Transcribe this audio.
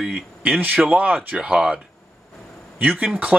The Inshallah Jihad. You can claim